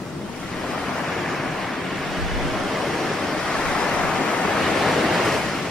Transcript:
(no speech)